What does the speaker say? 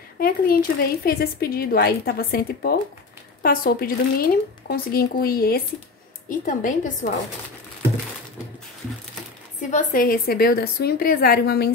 Aí a cliente veio e fez esse pedido, aí tava cento e pouco, passou o pedido mínimo, consegui incluir esse. E também, pessoal, se você recebeu da sua empresária uma mensagem